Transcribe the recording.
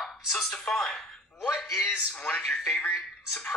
So Stefan, what is one of your favorite surprise?